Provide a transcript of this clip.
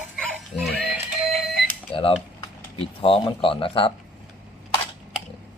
นี่ เดี๋ยวเรา ปิดท้องมันก่อนนะครับ